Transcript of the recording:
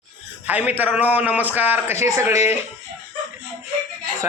हाय मित्रांनो, नमस्कार. कसे सगळे?